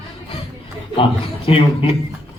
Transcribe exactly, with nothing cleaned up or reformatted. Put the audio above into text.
ಹಾಂ, ನೀವು.